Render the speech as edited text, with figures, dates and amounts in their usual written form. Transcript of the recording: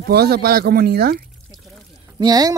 Esposo para la comunidad. Ni a Emma.